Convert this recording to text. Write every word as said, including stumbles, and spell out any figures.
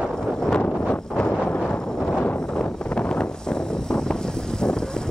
(no speech)